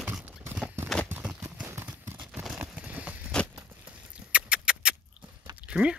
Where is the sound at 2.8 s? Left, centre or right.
Centre.